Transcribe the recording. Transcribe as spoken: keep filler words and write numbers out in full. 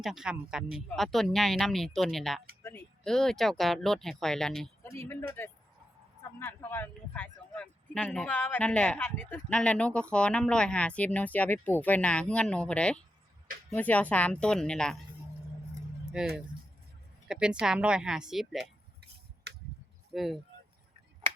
จังค้ำกันนี่ เอาต้นใหญ่นำนี่ต้นนี่ล่ะ ตัวนี้ เออ เจ้าก็ลดให้ข่อยแล้วนี่ ตัวนี้มันลดได้ ส่ำนั้นเพราะว่าหนูขายสองร้อย นั่นแหละ นั่นแหละ นั่นแหละหนูก็ขอนำร้อยห้าสิบหนูสิเอาไปปลูกไว้หน้าเรือนหนูพู้นใด หนูสิเอาสามต้นนี่ล่ะ เออ ก็เป็นสามร้อยห้าสิบแหละ เออ